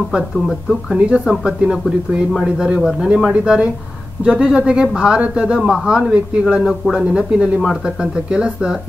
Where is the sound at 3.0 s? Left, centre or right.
Centre.